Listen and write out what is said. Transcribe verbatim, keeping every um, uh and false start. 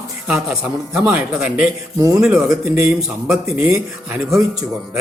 ആ സമൃദ്ധമായിട്ടുള്ള തന്റെ മൂന്ന് ലോകത്തിന്റെയും സമ്പത്തിനെ അനുഭവിച്ചുകൊണ്ട്.